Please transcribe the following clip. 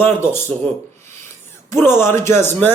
Dostluğu. Buraları gəzmək.